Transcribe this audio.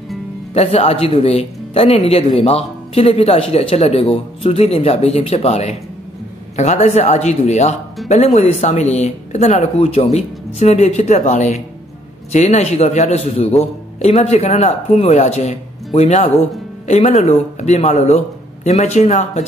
တိုက်ဆက်အားကြီးသူတွေတိုက်နေနေတဲ့သူတွေမှာဖြစ်လေဖြစ်တာရှိတဲ့အချက်လက်တွေကိုစူးစီးတင်ပြပေးခြင်းဖြစ်ပါတယ်။တကားတိုက်ဆက်အားကြီးသူတွေဟာပလစ်မွေစီစားမိလျင်ပြဿနာတစ်ခုကြုံပြီးစင်မပြေဖြစ်တတ်ပါတယ်။ဇေးနိုင်ရှိသောဘုရားတဆူဆူကိုအိမ်မက်ဖြစ်ခဏခဏဖူးမြော်ရခြင်းဝေများကိုအိမ်မက်လိုလိုအပြင်မှာလိုလိုမြင်မချင်းသာမ